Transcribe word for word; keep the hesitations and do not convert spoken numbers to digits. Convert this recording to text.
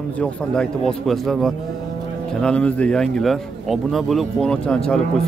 Yoqsa laykni bosib qo'yasizlar va kanalimizda yangilar obuna bo'lib qo'ng'iroqchani chalib qo'ysa.